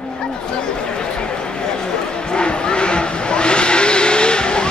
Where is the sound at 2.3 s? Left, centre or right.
Left.